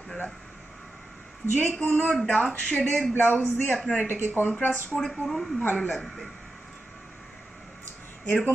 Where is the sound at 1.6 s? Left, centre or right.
Centre.